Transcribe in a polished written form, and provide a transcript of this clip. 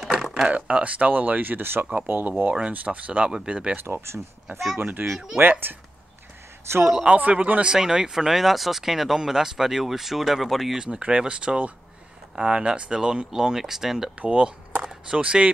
It still allows you to suck up all the water and stuff, so that would be the best option if you're going to do wet. So Alfie, we're going to sign out for now. That's us kind of done with this video. We've showed everybody using the crevice tool, and that's the long, long extended pole. So say